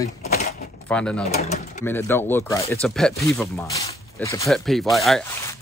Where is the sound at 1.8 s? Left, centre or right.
Centre.